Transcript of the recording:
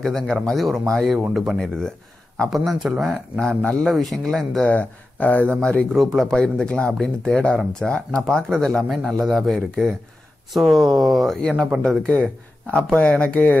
நடக்குதுங்கிற மாதிரி ஒரு மாயை உண்டு பண்ணிடுது. அப்போ தான் சொல்லுவேன், நான் நல்ல விஷயங்களை இதை மாதிரி குரூப்பில் பகிர்ந்துக்கலாம் அப்படின்னு தேட ஆரம்பித்தா நான் பார்க்குறது எல்லாமே நல்லதாகவே இருக்குது. ஸோ என்ன பண்ணுறதுக்கு அப்போ எனக்கு